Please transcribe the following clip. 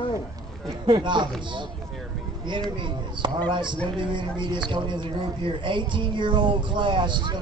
Novice. Intermediates. All right, so they'll do intermediates coming into the group here. 18-year-old class is going